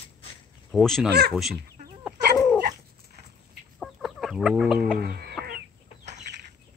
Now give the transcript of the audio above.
보신하네, 보신. 오.